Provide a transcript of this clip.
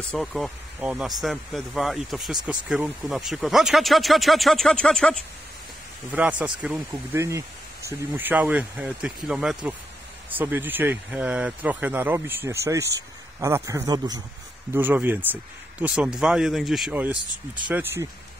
Wysoko, o, następne dwa i to wszystko z kierunku na przykład. Chodź, chodź, chodź, chodź, chodź, chodź, chodź, chodź, chodź. Wraca z kierunku Gdyni, czyli musiały tych kilometrów sobie dzisiaj trochę narobić, nie 6, a na pewno dużo, dużo więcej. Tu są dwa, jeden gdzieś, o, jest i trzeci.